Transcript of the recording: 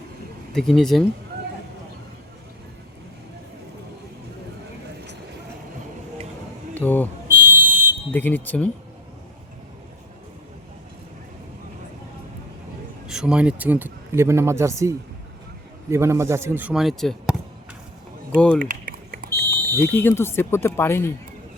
দেখে নিয়েছি আমি। তো দেখে নিচ্ছি আমি, সময় নিচ্ছে কিন্তু 11 number jersey, 11 number jersey কিন্তু সময় নিচ্ছে। গোল, রিকি কিন্তু সেভ করতে পারেনি।